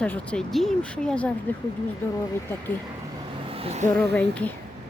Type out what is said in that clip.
Це ж оцей дім, що я завжди ходжу, здоровий такий, здоровенький.